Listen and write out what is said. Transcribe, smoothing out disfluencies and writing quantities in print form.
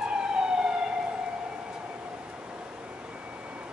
(no speech)